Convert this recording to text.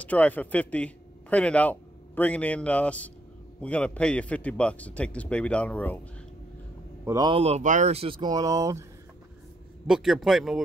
Drive for 50, print it out, bring it in to us. We're going to pay you $50 to take this baby down the road. With all the viruses going on, book your appointment with